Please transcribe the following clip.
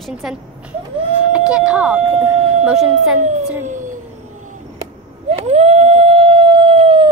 I can't talk. Motion sensor.